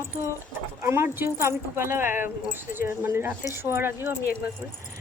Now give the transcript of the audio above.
তো আমার যেহেতু আমি দুবেলা ময়শ্চারাইজার, মানে রাতে শোয়ার আগেও আমি একবার করে।